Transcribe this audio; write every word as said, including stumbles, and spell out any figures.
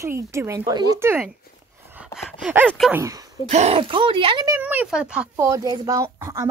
What are you doing? What are you doing? It's coming. Cody, I've been waiting for the past four days about. I'm